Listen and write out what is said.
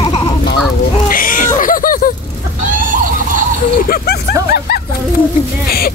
เมา